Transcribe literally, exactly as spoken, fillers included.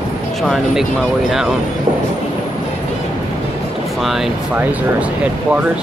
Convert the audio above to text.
Trying to make my way down to find Pfizer's headquarters.